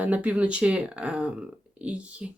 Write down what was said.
На півночі.